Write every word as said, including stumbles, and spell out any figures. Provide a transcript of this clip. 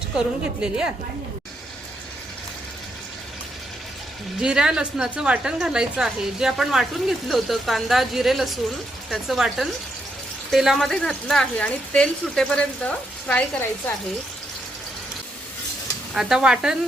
करून घेतलेली आहे. जिऱ्या लसणाचं वाटण घालायचं आहे. जे आपण वाटून घेतलं होतं कांदा, जिरे, लसूण, त्याचं वाटण तेलामध्ये घातलं आहे आणि तेल सुटेपर्यंत फ्राय करायचं आहे. आता वाटण.